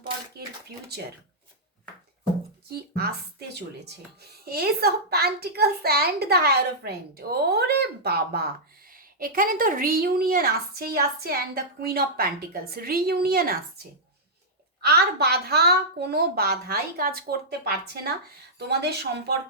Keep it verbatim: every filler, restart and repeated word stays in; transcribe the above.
সম্পর্কের ফিউচার কি আসতে চলেছে? Ace of Pentacles and the Hierophant. ওরে বাবা, এখানে তো রিইউনিয়ন আসছেই আসছে, and the Queen of Pentacles, reunion আসছে। আর বাধা, কোনো বাধাই কাজ করতে পারছে না তোমাদের সম্পর্কে।